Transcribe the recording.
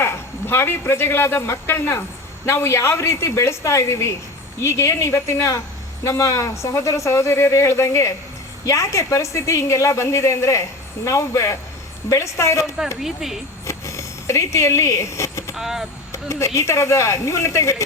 ಭಾವಿ ಪ್ರಜೆಗಳಾದ ಮಕ್ಕಳನ್ನ ನಾವು ಯಾವ ರೀತಿ ಬೆಳೆಸ್ತಾ ಇದ್ದೀವಿ? ಈಗೇನು ಇವತ್ತಿನ ನಮ್ಮ ಸಹೋದರ ಸಹೋದರಿಯರು ಹೇಳ್ದಂಗೆ ಯಾಕೆ ಪರಿಸ್ಥಿತಿ ಹಿಂಗೆಲ್ಲ ಬಂದಿದೆ ಅಂದರೆ, ನಾವು ಬೆಳೆಸ್ತಾ ಇರುವಂಥ ರೀತಿಯಲ್ಲಿ ಒಂದು ಈ ಥರದ ನ್ಯೂನತೆಗಳಿದೆ.